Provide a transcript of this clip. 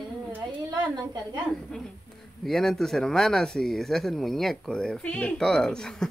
Ahí lo andan cargando. Vienen tus hermanas y se hace el muñeco de todas.